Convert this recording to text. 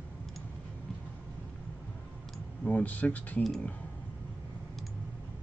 Going 16.